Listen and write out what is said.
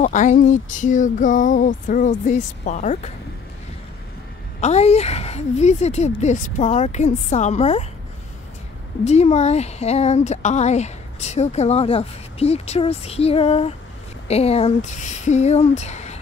I need to go through this park. I visited this park in summer. Dima and I took a lot of pictures here and filmed.